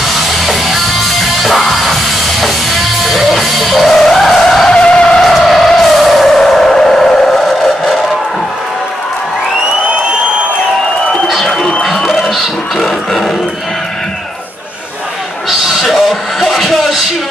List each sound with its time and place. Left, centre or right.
0.1 s music: centre
4.0 s skidding: centre
4.4 s vehicle: centre
4.7 s skidding: left
5.2 s music: centre
7.2 s vehicle: centre
11.2 s a sound: centre
11.8 s music: centre
15.9 s music: centre